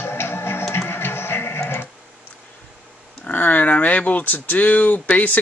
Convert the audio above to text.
Alright, I'm able to do basic